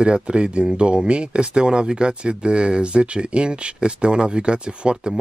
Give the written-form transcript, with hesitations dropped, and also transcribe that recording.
Seria 3 din 2000. Este o navigație de 10 inch, este o navigație foarte